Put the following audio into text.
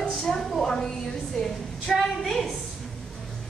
What shampoo are you using? Try this!